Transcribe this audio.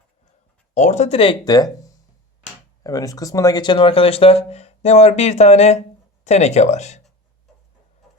Orta direkte hemen üst kısmına geçelim arkadaşlar. Ne var? Bir tane teneke var.